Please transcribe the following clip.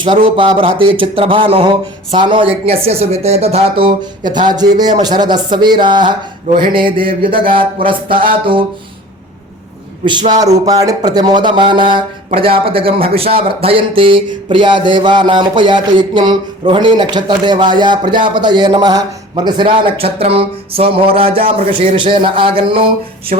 విశ్వరూపా బృహతి చిత్రభానుః సా no యజ్ఞస్య సువితే దధాతు. యథా జీవేమ శరదః సవీరాः రోహిణీ దేవ్యుదగాత్ పురస్తాతు. విశ్వారూపాణి ప్రతిమోదమాన ప్రజాపతిగం హవిషా వర్ధయంతి ప్రియా దేవానాముపయాతు యజ్ఞం. రోహిణీ నక్షత్రదేవాయ ప్రజాపతయే నమః. మృగశిరా నక్షత్రం సోమో రాజా మృగశీర్షేణ ఆగన్ను శివ.